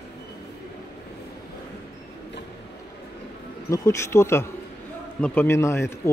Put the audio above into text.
Ну, хоть что-то напоминает.